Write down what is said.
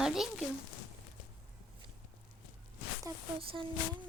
Thank you. Tapos, and then.